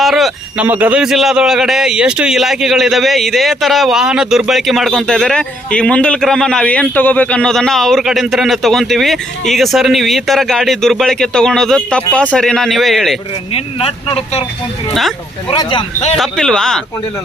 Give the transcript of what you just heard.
ನಮ್ಮ ಗದಗ ಜಿಲ್ಲಾದೊಳಗಡೆ ಎಷ್ಟು ಇಲಾಖೆಗಳಿದಾವೆ, ಇದೇ ತರ ವಾಹನ ದುರ್ಬಳಕೆ ಮಾಡ್ಕೊಂತ ಇದ್ದಾರೆ. ಈಗ ಮುಂದಿನ ಕ್ರಮ ನಾವೇನು ತಗೋಬೇಕು ಅನ್ನೋದನ್ನ ಅವ್ರ ಕಡೆಯಿಂದನೇ ತಗೊಂತೀವಿ. ಈಗ ಸರ್, ನೀವು ಈ ತರ ಗಾಡಿ ದುರ್ಬಳಕೆ ತಗೊಳೋದು ತಪ್ಪಾ ಸರಿನಾ? ನೀವೇ ಹೇಳಿ. ನಿನ್ನ ನಟ್ ನೋಡುತ್ತಾರ. ಹಾ? ಪೂರಾ ಜಾಮ್. ತಪ್ಪಿಲ್ವಾ?